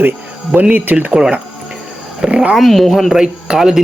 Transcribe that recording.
ಬನ್ನಿ ತಿಳಿದುಕೊಳ್ಳೋಣ. ರಾಮ್ ಮೋಹನ್ ರಾಯ್ ಕಾಲದಿಂದ.